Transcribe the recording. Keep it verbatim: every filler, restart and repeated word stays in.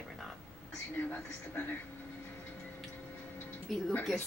Or not. The less you know about this, the better. Be Lucas.